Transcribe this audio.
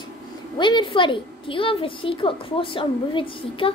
Withered Freddy, do you have a secret crush on Withered Chica?